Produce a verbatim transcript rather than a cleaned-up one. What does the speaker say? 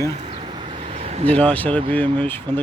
İncir ağaçları büyümüş, fındık.